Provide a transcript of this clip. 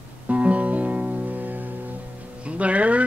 There.